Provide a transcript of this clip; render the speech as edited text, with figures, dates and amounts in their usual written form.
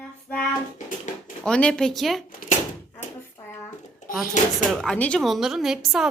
Ben. O ne peki? Hot Wheels araba. Anneciğim, onların hepsi.